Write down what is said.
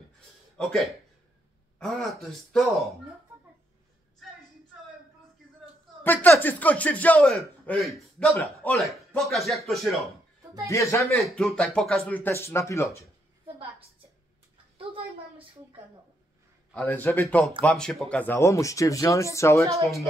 Okej. A, to jest to. No tak. Cześć i czołem, kluski z rosołem. Pytacie, skąd się wziąłem? Ej, dobra, Olek, pokaż, jak to się robi. Tutaj. Bierzemy tutaj, pokaż tu też na pilocie. Zobaczcie. Tutaj mamy swój kanał. Ale żeby to wam się pokazało, musicie wziąć strzałeczką.